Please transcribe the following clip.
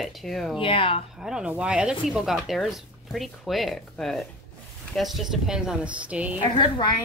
Too. Yeah. I don't know why. Other people got theirs pretty quick, but I guess just depends on the state. I heard Ryan.